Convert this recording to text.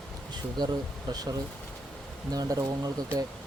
Sugar, pressure എന്ന് വേണ്ട രോഗങ്ങൾക്കൊക്കെ.